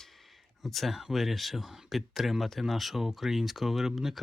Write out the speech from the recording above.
Оце вирішив підтримати нашого українського виробника.